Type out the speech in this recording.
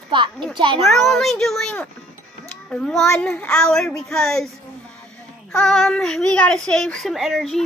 We're only doing 1 hour because we gotta save some energy.